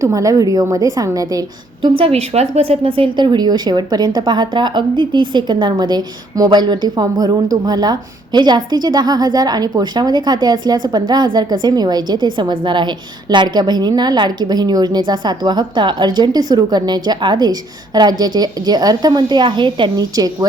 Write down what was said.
तुम्हाला व्हिडिओमध्ये सांगण्यात येईल. तुमचा विश्वास बसत नसेल तर व्हिडिओ शेवटपर्यंत पाहत राहा. अगदी 30 सेकंदांमध्ये मोबाईलवरती फॉर्म भरून तुम्हाला हे जास्तीचे 10,000 आणि पोस्टामध्ये खाते असल्यास 15,000 कसे मिळवायचे ते समजणार आहे. लाडक्या बहिणींना लाडकी बहीण योजनेचा सातवा हप्ता अर्जंट सुरू करण्याचे आदेश राज्याचे जे अर्थमंत्री आहेत त्यांनी चेकवर.